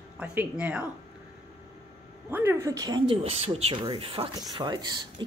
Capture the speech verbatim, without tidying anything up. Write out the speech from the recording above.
I think now. Wonder if we can do a switcheroo. Fuck it, folks.